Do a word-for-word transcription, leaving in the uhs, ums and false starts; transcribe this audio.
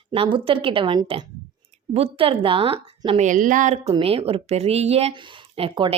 நான் புத்தர்கிட்ட வந்துட்டேன். புத்தர் தான் நம்ம எல்லாருக்குமே ஒரு பெரிய கொடை.